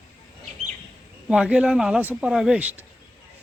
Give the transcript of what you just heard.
Vaghela Nalasopara waste.